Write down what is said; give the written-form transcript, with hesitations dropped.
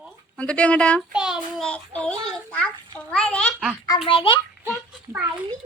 എന്തുട്ടി എങ്ങട്ടാ? അവരെ.